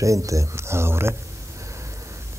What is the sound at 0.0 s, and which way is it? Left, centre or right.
Speech, right.